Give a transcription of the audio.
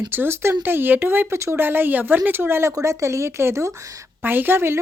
చూస్తుంటే ఎటువైపు చూడాలా, ఎవరిని చూడాలో కూడా తెలియట్లేదు. పైగా వీళ్ళు.